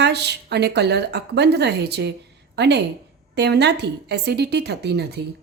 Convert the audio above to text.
અને કલર અકબંધ રહે છે અને તેમનાથી એસિડિટી થતી નથી.